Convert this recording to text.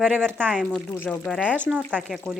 Перевертаємо дуже обережно, так як